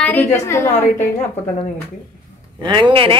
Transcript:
ഇത് ജസ്റ്റ് ഒന്ന് ആറിയിട്ട് കഴിഞ്ഞാൽ അപ്പൊ തന്നെ നിങ്ങൾക്ക് അങ്ങനെ.